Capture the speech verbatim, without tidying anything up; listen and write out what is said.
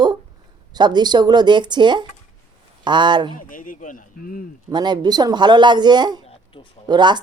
সব দৃশ্যগুলো দেখছে, আর মানে ভীষণ ভালো লাগছে। তো রাস্তা।